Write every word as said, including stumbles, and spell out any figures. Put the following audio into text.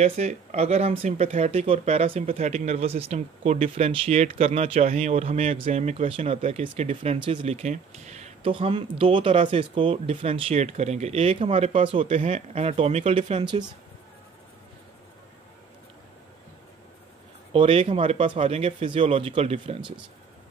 जैसे अगर हम सिंपैथेटिक और parasympathetic nervous system को डिफ्रेंशिएट करना चाहें और हमें एग्जाम में क्वेश्चन आता है कि इसके डिफरेंसेस लिखें, तो हम दो तरह से इसको डिफ्रेंशिएट करेंगे। एक हमारे पास होते हैं एनाटॉमिकल डिफरेंसेस और एक हमारे पास आ जाएंगे फिजियोलॉजिकल डिफरेंसेस।